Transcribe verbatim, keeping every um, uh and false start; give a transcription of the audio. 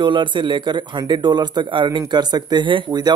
Dollar से लेकर hundred dollar तक अर्निंग कर सकते हैं। विदाउट।